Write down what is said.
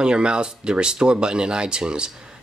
On your mouse the restore button in iTunes.